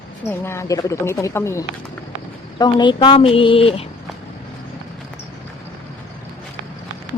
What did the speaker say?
สวยงามเดี๋ยวเราไปดูตรงนี้ตรงนี้ก็มี ตรงนี้ก็มี